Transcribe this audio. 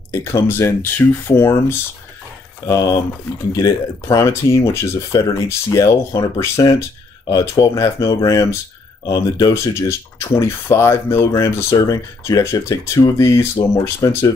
It comes in two forms. You can get it at Primatene, which is ephedrine HCl, 100%, 12.5 milligrams. The dosage is 25 milligrams a serving, so you'd actually have to take two of these, a little more expensive.